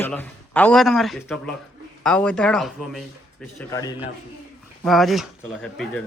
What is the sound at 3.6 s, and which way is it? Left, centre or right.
Speech, centre.